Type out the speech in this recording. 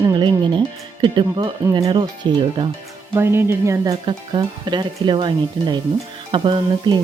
നിങ്ങളിങ്ങനെ കിട്ടുമ്പോൾ ഇങ്ങനെ റോസ്റ്റ് ചെയ്യും കേട്ടോ. അപ്പോൾ അതിന് വേണ്ടിയിട്ട് ഞാൻ എന്താ കക്ക ഒരു 1/2 കിലോ വാങ്ങിയിട്ടുണ്ടായിരുന്നു. അപ്പോൾ ഒന്ന് ക്ലീൻ